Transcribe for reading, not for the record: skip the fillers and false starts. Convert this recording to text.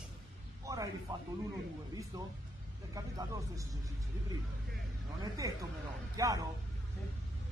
Ora hai rifatto l'1-2, visto? Ti è capitato lo stesso esercizio di prima. Non è detto però, è chiaro? Sì.